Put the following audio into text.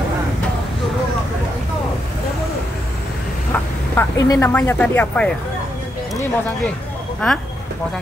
Pak, ini namanya tadi apa ya? Ini Musang King. Hah? Musang.